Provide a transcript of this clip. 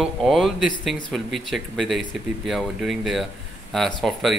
So all these things will be checked by the SAP BRO during the software.